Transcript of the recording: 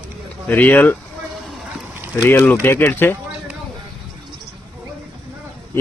રિયલનું packet છે.